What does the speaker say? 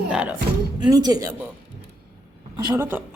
দাঁড়াও, নিচে যাব। সরো তো।